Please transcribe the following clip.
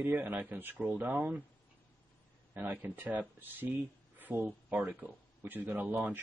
And I can scroll down and I can tap see full article, which is going to launch.